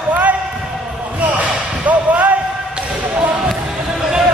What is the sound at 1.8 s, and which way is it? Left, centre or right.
Basketball bounce, right.